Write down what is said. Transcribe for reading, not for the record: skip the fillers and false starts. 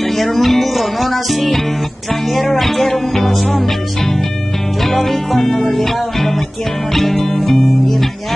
Trajeron un burronón así, trajeron ayer unos hombres. Yo lo vi cuando lo llevaban, lo metieron allá. Allá.